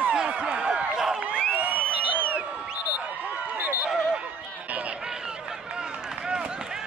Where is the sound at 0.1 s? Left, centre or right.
Right.